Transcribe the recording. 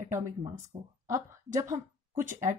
Atomic mass को। अब जब हम कुछ